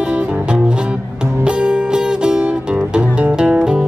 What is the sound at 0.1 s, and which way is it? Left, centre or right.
Music, centre.